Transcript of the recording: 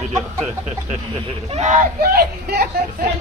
Video.